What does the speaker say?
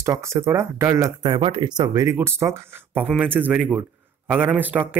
Stock से थोड़ा डर लगता है, but it's a very good stock, performance is very good. अगर हम स्टॉक के